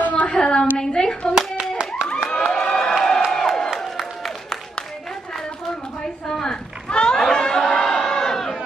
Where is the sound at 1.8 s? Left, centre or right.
Right.